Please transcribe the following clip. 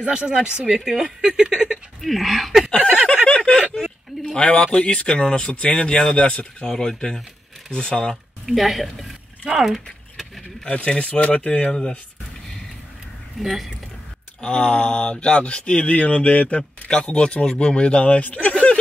Znaš šta znači subjektivno? Ne. A evo ovako iskreno nas oceni od 1 do 10 kao roditelja. Za sada. 10. A. Ajde, ceni svoje roditelje 1 do 10. 10. A, kako si ti divno dete. Kako god se možeš budemo 11.